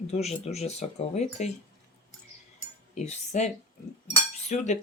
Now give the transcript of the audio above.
Дуже-дуже соковитий. І все всюди.